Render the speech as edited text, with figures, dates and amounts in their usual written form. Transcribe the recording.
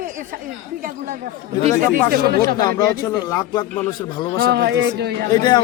এটা 500 ভোট না, আমরা হচ্ছে লাখ লাখ মানুষের ভালোবাসা পাইতেছি, এটাই।